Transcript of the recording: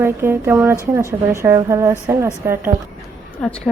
সবাইকে কেমন আছেন? আশা করি সবাই ভালো আছেন। আজকে।